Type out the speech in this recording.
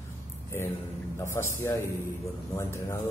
En la fascia y bueno, no ha entrenado.